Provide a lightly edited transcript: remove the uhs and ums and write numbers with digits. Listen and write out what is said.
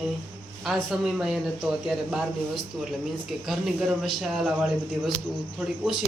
આ સમયમાં એને તો અત્યારે બહારની વસ્તુ, એટલે મીન્સ કે ઘરની ગરમ મસાલાવાળી બધી વસ્તુ થોડીક ઓછી.